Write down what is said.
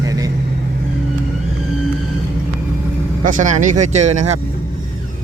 แค่นี้ ลักษณะนี้เคยเจอนะครับ